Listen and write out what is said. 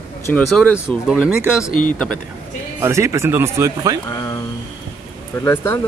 Chingo de sobres, sus doble micas y tapete. Ahora sí, preséntanos tu deck profile. Pues la estándar.